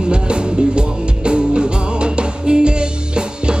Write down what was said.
And we won't go home.